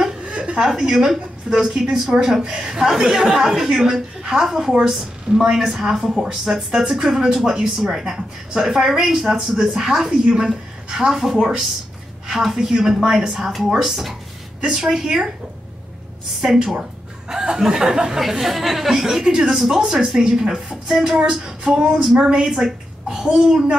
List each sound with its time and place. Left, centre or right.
0.2 s a sound: right
0.6 s a woman's voice: centre
2.4 s a woman's voice: right
10.2 s music: right
10.9 s a woman's voice: centre
14.6 s a woman's voice: centre
17.3 s a woman's voice: centre
21.3 s music: right
22.5 s a sound: centre
23.2 s music: right